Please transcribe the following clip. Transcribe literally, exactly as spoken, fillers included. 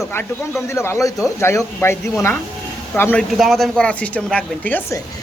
আর একটু কম টম দিলে ভালো হইতো। যাই হোক ভাই, দিব না তো, আপনার একটু দামাদামি করার সিস্টেম রাখবেন, ঠিক আছে?